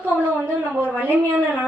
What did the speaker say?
அவ்வளோ வந்து நம்ம ஒரு வலிமையான.